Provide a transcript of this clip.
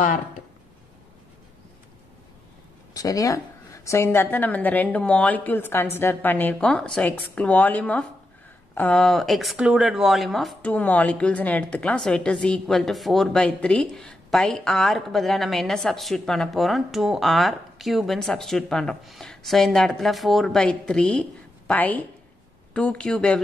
Part. சரியா? So இந்த இடத்துல நம்ம இந்த ரெண்டு மாலிக்யூல்ஸ் கன்சிடர் பண்ணியிருக்கோம். So volume of excluded volume of two மாலிக்யூல்ஸ்னு எடுத்துக்கலாம். So it is equal to 4 by 3 pi ஆருக்கு பதிலாக நம்ம என்ன சப்ஸ்டியூட் பண்ண போகிறோம்? டூ ஆர் கியூப்னு சப்ஸ்டியூட் பண்ணுறோம். ஸோ இந்த இடத்துல 4 by 3 pi 2 cube.